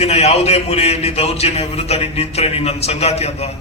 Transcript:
ಯಾವುದೇ ಮೂಲೆಯಲ್ಲಿ ದೌರ್ಜನ್ಯ ವಿರುದ್ಧ ನೀನ್ ನಿಂತ್ರೆ ನೀನ್ ನನ್ನ ಸಂಗಾತಿ ಅಂತ.